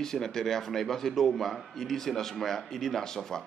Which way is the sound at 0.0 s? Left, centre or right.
Centre.